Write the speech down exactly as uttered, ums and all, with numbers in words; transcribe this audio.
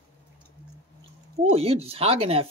Ooh, you're just hogging that.